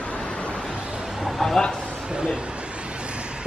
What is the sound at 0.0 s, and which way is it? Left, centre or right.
Vehicle, left.